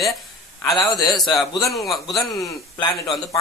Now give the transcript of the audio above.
அதாவது புதன் பிளானட் வந்து.